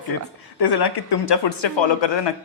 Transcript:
तेच ना की तुमच्या फुटस्टेप फॉलो करते. नक्की.